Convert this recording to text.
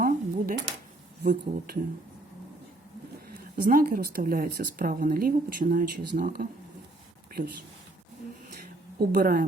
Буде виколотою. Знаки розставляються справа наліво, починаючи з знака плюс. Обираємо.